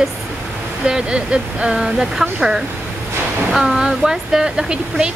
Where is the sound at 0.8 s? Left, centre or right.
Centre.